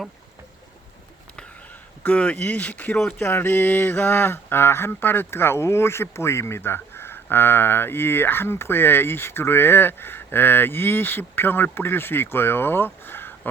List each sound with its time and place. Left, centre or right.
2.0 s speech: left
3.2 s speech: left